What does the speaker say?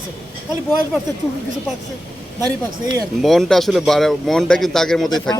খালি বয়স বাড়ছে, চুল কিছু পাকছে, দাড়ি পাকছে, এই আর কি। মনটা আসলে মনটা কিন্তু আগের মতোই থাকে।